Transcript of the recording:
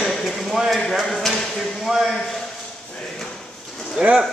Kick him away, grab his leg, kick him away. Get up.